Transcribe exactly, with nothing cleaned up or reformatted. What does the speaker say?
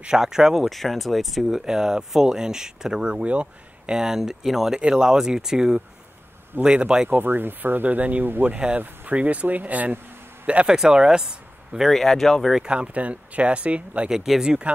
Shock travel, which translates to a full inch to the rear wheel. And you know, it, it allows you to lay the bike over even further than you would have previously. And the F X L R S, very agile, very competent chassis. Like, it gives you